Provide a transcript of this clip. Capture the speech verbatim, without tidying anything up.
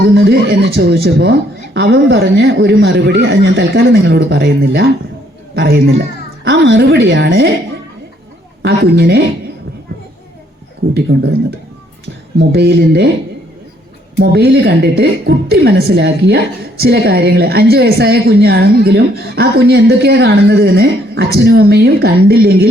പോകുന്നത് എന്ന് ചോദിച്ചപ്പോൾ അവൻ പറഞ്ഞ ഒരു മറുപടി, അത് ഞാൻ തൽക്കാലം നിങ്ങളോട് പറയുന്നില്ല പറയുന്നില്ല. ആ മറുപടിയാണ് ആ കുഞ്ഞിനെ കൂട്ടിക്കൊണ്ടുവന്നത്. മൊബൈലിന്റെ മൊബൈൽ കണ്ടിട്ട് കുട്ടി മനസ്സിലാക്കിയ ചില കാര്യങ്ങൾ. അഞ്ചു വയസ്സായ കുഞ്ഞാണെങ്കിലും ആ കുഞ്ഞ് എന്തൊക്കെയാ കാണുന്നത് എന്ന് അച്ഛനും അമ്മയും കണ്ടില്ലെങ്കിൽ.